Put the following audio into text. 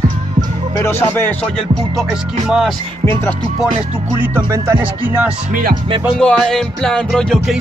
Pero sabes, soy el puto esquimas. Mientras tú pones tu culito en venta en esquinas. Mira, me pongo en plan rollo.